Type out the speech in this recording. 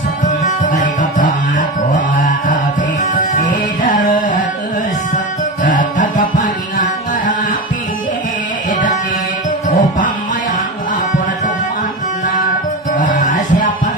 Siapa.